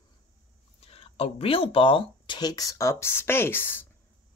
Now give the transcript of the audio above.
A real ball takes up space.